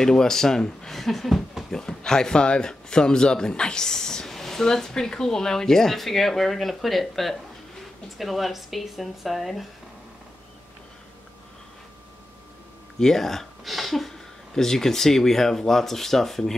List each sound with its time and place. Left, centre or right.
0.0 s speech: centre
1.7 s speech: centre
13.0 s speech: centre